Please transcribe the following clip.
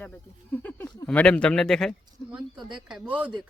Madam, તમને દેખાય? મન તો દેખાય, બહુ દેખાય.